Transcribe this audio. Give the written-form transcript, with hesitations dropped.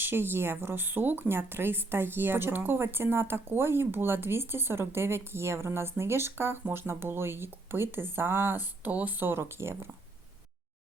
Євро, сукня 300 євро. Початкова ціна такої була 249 євро. На знижках можна було її купити за 140 євро.